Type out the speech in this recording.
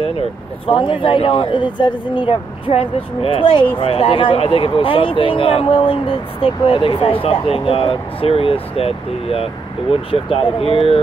Or as long as I don't, it doesn't need a transmission replaced. Right. I think if it was something, anything I'm willing to stick with. I think if it was something serious that it wouldn't shift out of gear.